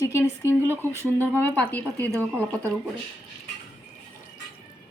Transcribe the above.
Chicken স্কিনগুলো খুব সুন্দরভাবে পাতিয়ে পাতিয়ে দেবো কলা পাতার উপরে।